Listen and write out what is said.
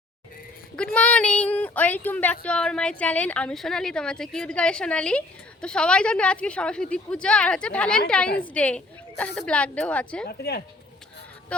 Good morning, welcome back to our my channel. আমি সোনালি, তোমার হচ্ছে কিউট গার্ল সোনালি। তো সবাই জানো আজকে সরস্বতী পুজো আর হচ্ছে ভ্যালেন্টাইন্স ডে, তার সাথে ব্ল্যাক ডেও আছে। তো।